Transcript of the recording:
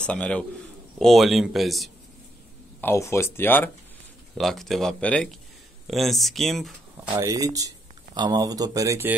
Mereu ouă limpezi au fost iar la câteva perechi. În schimb, aici am avut o pereche.